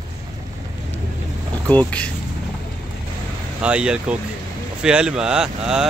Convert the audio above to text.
الكوك، ها هي الكوك وفيها الماء. ها.